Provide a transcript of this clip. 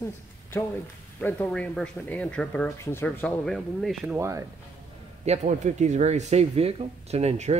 Towing, rental reimbursement, and trip interruption service all available nationwide. The F-150 is a very safe vehicle. It's an insurance.